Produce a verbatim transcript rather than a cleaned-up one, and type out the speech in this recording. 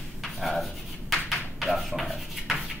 Är rationell.